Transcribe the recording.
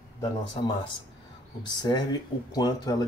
Da nossa massa. Observe o quanto ela